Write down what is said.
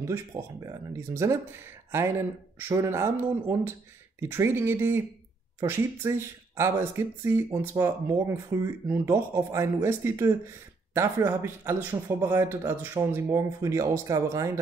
Durchbrochen werden. In diesem Sinne, einen schönen Abend nun und die Trading-Idee verschiebt sich, aber es gibt sie und zwar morgen früh nun doch auf einen US-Titel. Dafür habe ich alles schon vorbereitet, also schauen Sie morgen früh in die Ausgabe rein.